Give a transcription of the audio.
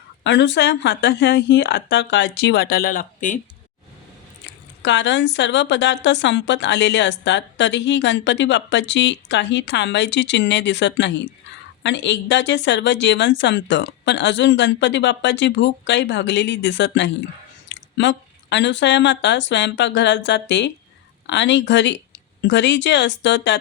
अनुसया मातालाही आता काळजी वाटायला लागते, कारण सर्व पदार्थ संपत आलेले असतात, तरीही गणपती बाप्पाची काही थांबायची चिन्हे दिसत नाहीत. आणि एकदाचे सर्व जेवण संपतं, पण अजून गणपती बाप्पाची भूक काही भागलेली दिसत नाही. मग अनुसया माता स्वयंपाकघरात जाते आणि घरी घरी जे असतं.